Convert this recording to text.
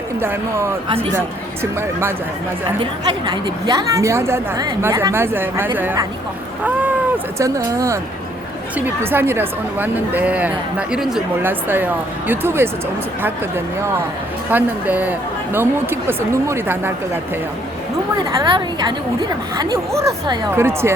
닮은 안 되지. 정말 맞아요, 맞아요. 안 되는 것까지는 아닌데 미안하지. 미안하잖아. 맞아, 네, 미안한 안 되는 맞아요, 맞아요. 건 아니고. 아, 저는 집이 부산이라서 오늘 왔는데 나 이런 줄 몰랐어요. 유튜브에서 조금씩 봤거든요. 봤는데 너무 기뻐서 눈물이 다 날 것 같아요. 눈물이 다 나는 게 아니고 우리는 많이 울었어요. 그렇지.